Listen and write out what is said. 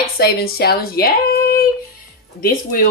Savings challenge. Yay! This will